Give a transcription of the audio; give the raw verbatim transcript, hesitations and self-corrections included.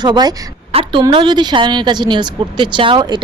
সবাই। আর তোমরাও যদি সায়নের কাছে নেলস করতে চাও, এটা।